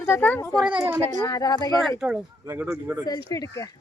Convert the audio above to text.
താത്ത കുറേ നേരം വന്നിട്ട് ആരാധകരായിട്ടുള്ളൂ. സെൽഫി എടുക്കുക.